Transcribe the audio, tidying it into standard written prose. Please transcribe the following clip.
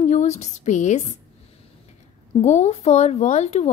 Unused space, go for wall-to-wall.